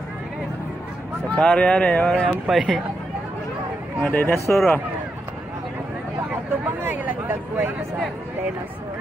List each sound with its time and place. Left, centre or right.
1.3 s speech: centre
2.4 s speech: centre
4.0 s speech: left
6.8 s speech: right